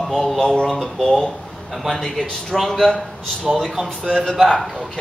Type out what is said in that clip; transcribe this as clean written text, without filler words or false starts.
More lower on the ball, and when they get stronger, slowly come further back, okay?